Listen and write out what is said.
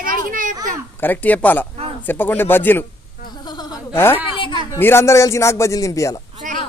Correct చెప్పాలా? చెప్పకుంటే బజ్జీలు. మీరందరూ కలిసి నాకు బజ్జీలు తినిపించాలా?